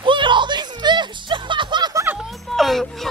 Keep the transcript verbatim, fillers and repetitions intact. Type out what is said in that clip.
Look at all these fish! Oh my.